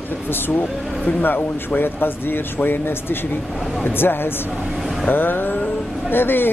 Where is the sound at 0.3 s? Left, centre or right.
Left.